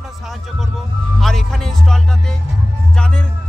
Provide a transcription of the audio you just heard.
সাহায্য করব। আর এখানে এই স্টলটাতে যাদের